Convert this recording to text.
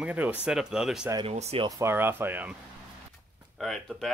I'm gonna go set up the other side and we'll see how far off I am. All right, the back.